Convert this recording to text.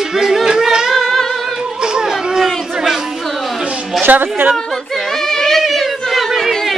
Travis, get in closer.